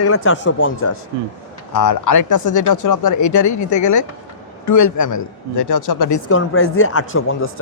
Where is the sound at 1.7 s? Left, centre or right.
Left.